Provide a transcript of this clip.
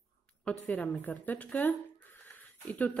Otwieramy karteczkę i tutaj.